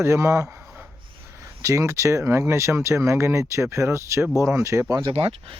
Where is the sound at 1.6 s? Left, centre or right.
Right.